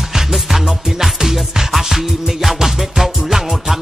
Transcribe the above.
Me stand up in a space, and she me a watch me tongue long out of.